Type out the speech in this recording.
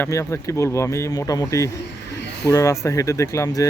আমি আপনার কি বলবো, আমি মোটামুটি পুরো রাস্তা হেঁটে দেখলাম যে।